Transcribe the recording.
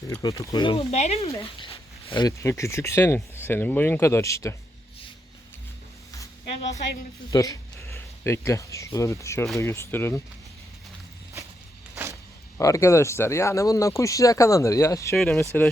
Tripodu koyalım. Bu benim mi? Evet, bu küçük senin. Senin boyun kadar işte. Gel bakayım bir tutayım. Dur. Bekle. Şurada bir dışarıda gösterelim. Arkadaşlar, yani bununla kuş yakalanır ya. Şöyle mesela.